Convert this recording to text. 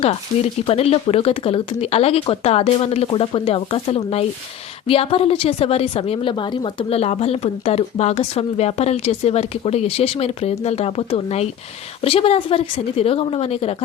వీరికి పనుల్లో పురోగతి కలుగుతుంది. అలాగే కొత్త ఆదాయ వనరులు కూడా పొందే అవకాశాలు ఉన్నాయి. వ్యాపారాలు చేసేవారి సమయంలో భారీ మొత్తంలో లాభాలను పొందుతారు. భాగస్వామి వ్యాపారాలు చేసేవారికి కూడా విశేషమైన ప్రయోజనాలు రాబోతూ ఉన్నాయి. వృషభ రాశి వారికి శని తిరోగమనం అనేక రకాల